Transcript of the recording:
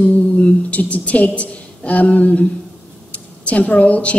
To detect temporal change.